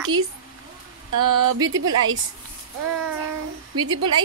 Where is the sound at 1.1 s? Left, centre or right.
Right.